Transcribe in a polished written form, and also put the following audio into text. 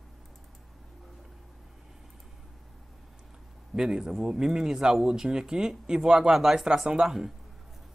Beleza, vou minimizar o Odin aqui e vou aguardar a extração da ROM.